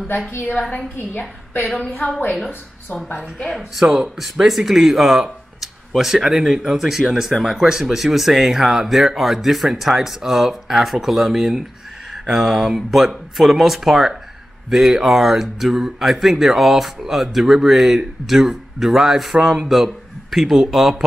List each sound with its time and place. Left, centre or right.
0.9 s a woman's voice: left
3.8 s speech: centre